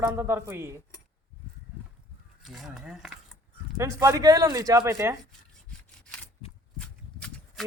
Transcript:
అంతా దొరకవు. ఫ్రెండ్స్, 10 కేజీలు ఉంది చేప అయితే.